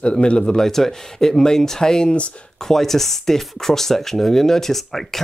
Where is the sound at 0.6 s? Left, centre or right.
Centre.